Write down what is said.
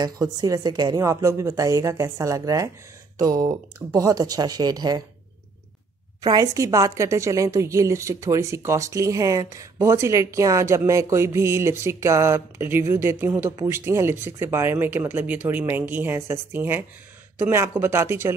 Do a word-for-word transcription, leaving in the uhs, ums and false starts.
खुद से वैसे कह रही हूँ, आप लोग भी बताइएगा कैसा लग रहा है। तो बहुत अच्छा शेड है। प्राइस की बात करते चलें तो ये लिपस्टिक थोड़ी सी कॉस्टली हैं। बहुत सी लड़कियां जब मैं कोई भी लिपस्टिक का रिव्यू देती हूँ तो पूछती हैं लिपस्टिक के बारे में कि मतलब ये थोड़ी महंगी हैं, सस्ती हैं। तो मैं आपको बताती चलूँ।